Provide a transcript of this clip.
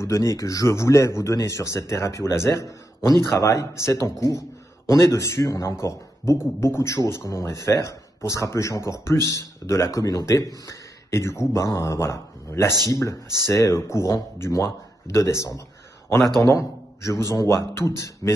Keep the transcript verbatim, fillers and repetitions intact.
Vous donner et que je voulais vous donner sur cette thérapie au laser. On y travaille, c'est en cours, on est dessus, on a encore beaucoup, beaucoup de choses qu'on aimerait faire pour se rapprocher encore plus de la communauté. Et du coup, ben euh, voilà, la cible, c'est euh, courant du mois de décembre. En attendant, je vous envoie toutes mes